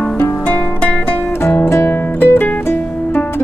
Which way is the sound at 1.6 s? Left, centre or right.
Left.